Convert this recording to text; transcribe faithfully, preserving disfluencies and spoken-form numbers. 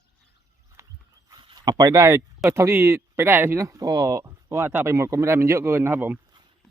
เอาไปได้เท่าที่ไปได้พี่นะก็เพราะว่าถ้าไปหมดก็ไม่ได้มันเยอะเกินนะครับผม